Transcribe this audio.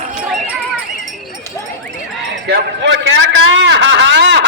కేక.